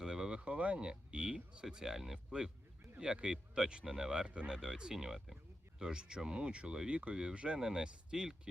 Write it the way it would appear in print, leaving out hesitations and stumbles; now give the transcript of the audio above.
Виховання і соціальний вплив, який точно не варто недооцінювати. Тож чому чоловікові вже не настільки